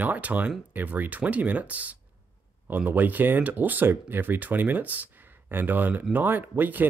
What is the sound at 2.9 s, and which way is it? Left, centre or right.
Speech, right.